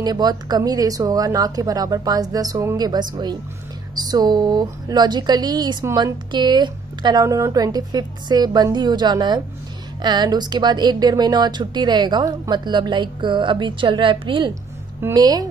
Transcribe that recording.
बहुत कम ही रेस होगा, ना के बराबर, 5-10 होंगे बस वही। सो लॉजिकली इस मंथ के अराउंड 25 से बंद ही हो जाना है एंड उसके बाद 1-1.5 महीना और छुट्टी रहेगा। मतलब लाइक अभी चल रहा है अप्रैल, मई।